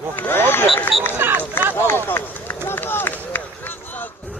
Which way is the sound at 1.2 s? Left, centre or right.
Right.